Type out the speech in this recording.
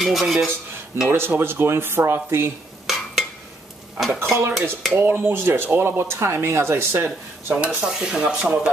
Moving this, notice how it's going frothy. And the color is almost there. It's all about timing, as I said. So I'm going to start picking up some of that.